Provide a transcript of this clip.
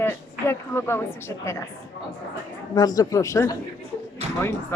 Jak mogłam usłyszeć teraz? Bardzo proszę. Moim